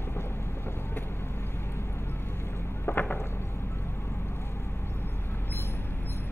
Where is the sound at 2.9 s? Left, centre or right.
Left.